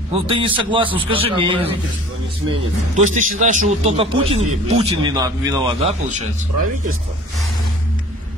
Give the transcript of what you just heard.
Ну ты не согласен, скажи мне. Я не знаю. Правительство не сменится. То есть ты считаешь, что вот только Путин виноват, да, получается? Правительство?